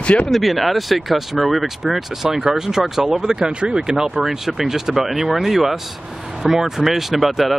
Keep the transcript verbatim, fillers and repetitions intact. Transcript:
If you happen to be an out-of-state customer, we have experience selling cars and trucks all over the country. We can help arrange shipping just about anywhere in the U S. For more information about that